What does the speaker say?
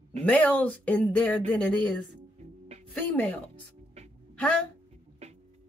males in there than it is females. Huh?